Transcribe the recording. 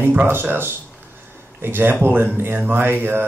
Process. Example, in my